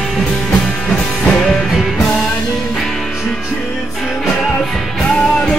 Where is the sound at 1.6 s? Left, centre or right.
Centre.